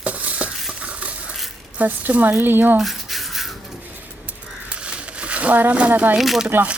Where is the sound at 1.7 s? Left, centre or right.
Right.